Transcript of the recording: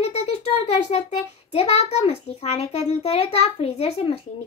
तक स्टोर कर सकते हैं। जब आपका मछली खाने का दिल करे तो आप फ्रीजर से मछली।